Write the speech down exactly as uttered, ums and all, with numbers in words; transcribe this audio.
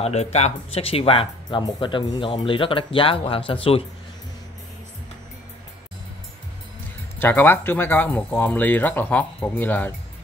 Đời cao sexy vàng là một trong những dòng âm ly rất là đắt giá của hãng Sansui. Chào các bác, trước mắt các bác một con âm ly rất là hot cũng như là.